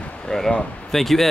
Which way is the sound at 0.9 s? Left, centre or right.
Centre.